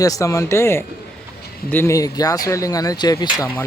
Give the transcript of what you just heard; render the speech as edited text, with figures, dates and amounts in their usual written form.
చేస్తామంటే దీన్ని gas welding అనేది చేపిస్తాం.